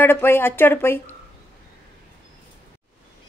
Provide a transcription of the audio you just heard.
എവിടെ പോയി? അച്ചോടെ പോയി?